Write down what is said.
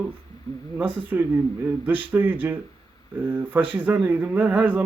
Nasıl söyleyeyim, dışlayıcı, faşizan eğilimler her zaman.